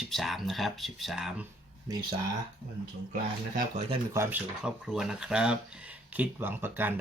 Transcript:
13 นะครับ 13 เมษาวันสงกรานต์นะครับ ขอให้ท่านมีความสุขกับครอบครัวนะครับ คิดหวังประการ